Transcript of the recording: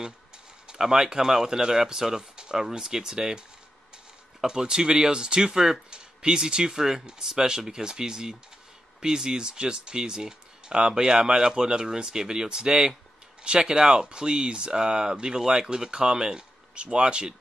I might come out with another episode of RuneScape today. Upload 2 videos. It's 2 for Peasy, 2 for Special, because Peasy is just Peasy. But yeah, I might upload another RuneScape video today. Check it out, please. Leave a like, leave a comment. Just watch it.